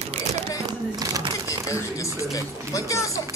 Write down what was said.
Anime can get very disrespectful, but there are some